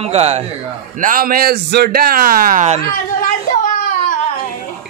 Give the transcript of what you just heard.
का नाम है जोर्डान।